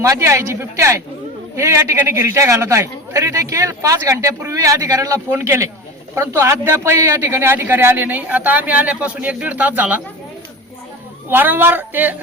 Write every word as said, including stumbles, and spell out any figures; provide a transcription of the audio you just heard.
मादी आहे, जी बिबट्या आहे, हे या ठिकाणी घिरट्या घालत आहे. तरी देखील पाच घंट्यापूर्वी अधिकाऱ्यांना फोन केले, परंतु अद्यापही या ठिकाणी अधिकारी आले नाही. आता आम्ही आल्यापासून एक दीड तास झाला. वारंवार ते.